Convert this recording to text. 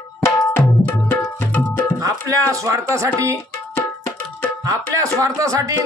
आपल्या स्वार्थासाठी.